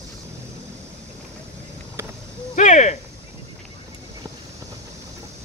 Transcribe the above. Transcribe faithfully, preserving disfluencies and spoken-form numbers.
셋.